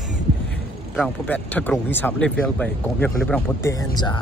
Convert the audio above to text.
Brang pho betha krung hing sam le bel bai kom ya kho le brang pho danger.